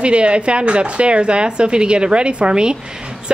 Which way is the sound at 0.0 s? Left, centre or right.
Right.